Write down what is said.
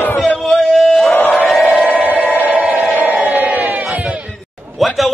Wata.